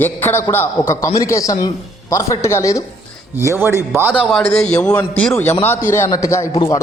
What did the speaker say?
ఎక్కడ కూడా ఒక కమ్యూనికేషన్ పర్ఫెక్ట్గా లేదు. ఎవడి బాధ వాడిదే, ఎవని తీరు యమునా తీరే అన్నట్టుగా ఇప్పుడు.